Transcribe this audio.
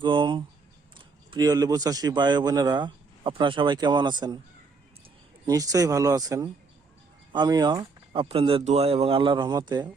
আলাইকুম প্রিয় লেবু চাষি ভাই বোনেরা, আপনারা সবাই কেমন আছেন? নিশ্চয়ই ভালো আছেন। আমিও আপনাদের দোয়া এবং আল্লাহর রহমতে।